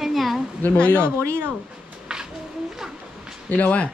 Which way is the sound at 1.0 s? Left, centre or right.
Right.